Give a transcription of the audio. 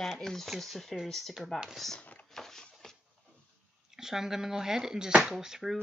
That is just the fairy sticker box. So I'm going to go ahead and just go through.